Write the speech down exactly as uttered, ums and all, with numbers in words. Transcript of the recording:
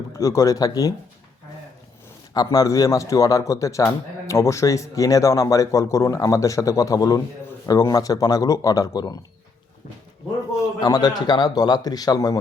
করে থাকি। আপনার যদি এই মাছটি অর্ডার করতে চান, অবশ্যই স্ক্রিনে দেওয়া নাম্বারে কল করুন, আমাদের সাথে কথা বলুন এবং মাছের পোনাগুলো অর্ডার করুন। আমাদের ঠিকানা দলা ত্রিশাল ময়মনসিংহ।